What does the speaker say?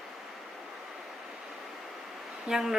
ยังเห